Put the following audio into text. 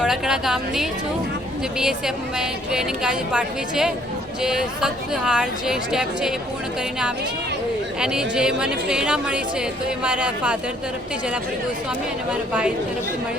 ધોળકડા ગામની છું, જે બીએસએફમાં મેં ટ્રેનિંગ આજે પાઠવી છે, જે સખ્ત હાર્ડ જે સ્ટેપ છે એ પૂર્ણ કરીને આવી છું. એની જે મને પ્રેરણા મળી છે તો એ મારા ફાધર તરફથી જલાપુરી ગોસ્વામી અને મારા ભાઈ તરફથી મળી.